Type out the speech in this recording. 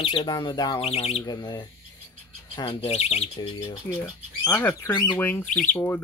Once you're done with that one, I'm gonna hand this one to you. Yeah. I have trimmed wings before.